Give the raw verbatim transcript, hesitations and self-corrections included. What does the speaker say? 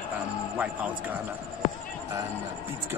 And wipe out Ghana and uh, beat Ghana.